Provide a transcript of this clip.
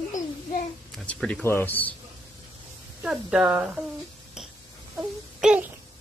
That's pretty close. Da-da.